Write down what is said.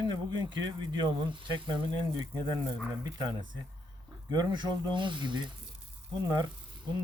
Şimdi bugünkü videomun çekmemin en büyük nedenlerinden bir tanesi, görmüş olduğunuz gibi bunlar.